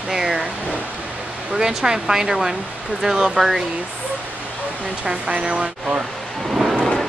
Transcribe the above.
There. We're going to try and find her one because they're little birdies. I'm going to try and find her one. Car.